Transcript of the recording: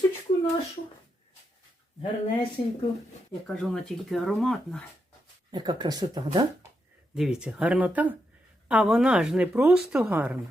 Нашу гарнесеньку. Я кажу, вона тільки ароматна. Яка красота, да? Дивіться, гарнота. А вона ж не просто гарна.